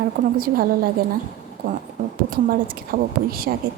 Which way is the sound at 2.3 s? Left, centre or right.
Right.